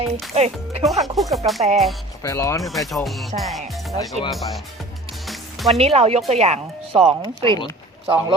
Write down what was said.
เอ้ย วางคู่กับกาแฟ กาแฟร้อนกาแฟชง ใช่ อะไร แล้วกิน ก็ว่าไป วันนี้เรายกตัวอย่างสองกลิ่นสองร